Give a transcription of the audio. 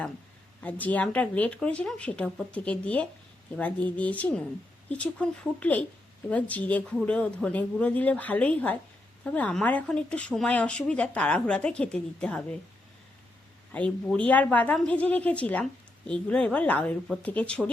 আর যে আমটা গ্রেট করেছিলাম সেটা উপর থেকে দিয়ে এবার দিয়ে দিয়েছি নুন। কিছুক্ষণ ফুটলেই এবার জিরে গুঁড়ো ধনে গুঁড়ো দিলে ভালোই হয়, তবে আমার এখন একটু সময় অসুবিধা, তাড়াহুড়াতে খেতে দিতে হবে। আর এই বড়ি আর বাদাম ভেজে রেখেছিলাম, এইগুলো এবার লাউয়ের উপর থেকে ছড়িয়ে।